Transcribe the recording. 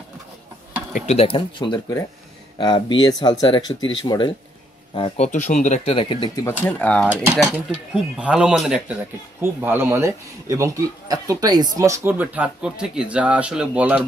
একটু দেখেন সুন্দর করে, বিএস হালসার 130 মডেল, কত সুন্দর একটা র্যাকেট দেখতে পাচ্ছেন। আর এটা কিন্তু খুব ভালো মানের একটা র্যাকেট, খুব ভালো মানের, এবং কি এতটা স্মাশ করবে থার্ড কোর্ট থেকে যা আসলে বলার।